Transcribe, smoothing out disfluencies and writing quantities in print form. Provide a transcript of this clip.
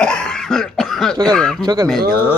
Chócala, chócala.